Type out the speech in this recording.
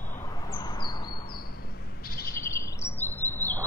(no speech)